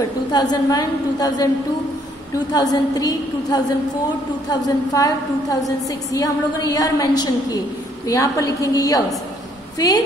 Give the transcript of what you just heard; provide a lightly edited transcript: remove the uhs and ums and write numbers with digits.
2001, 2002, 2003, 2004, 2005, 2006, ये हम लोगों ने ईयर मेंशन किए, तो यहाँ पर लिखेंगे ईयर्स। फिर।